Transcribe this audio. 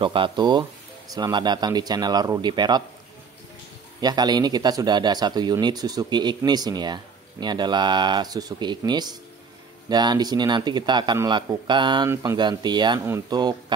Wabarakatuh. Selamat datang di channel Rudi Perot. Ya, kali ini kita sudah ada satu unit Suzuki Ignis ini ya. Ini adalah Suzuki Ignis. Dan di sini nanti kita akan melakukan penggantian untuk